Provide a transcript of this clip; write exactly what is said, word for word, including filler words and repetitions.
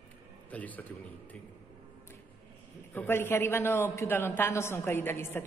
Dagli Stati Uniti. Ecco, quelli che arrivano più da lontano sono quelli dagli Stati